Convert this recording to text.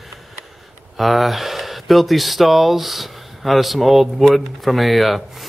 Built these stalls out of some old wood from a